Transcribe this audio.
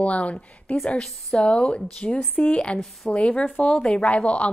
Blown. These are so juicy and flavorful. They rival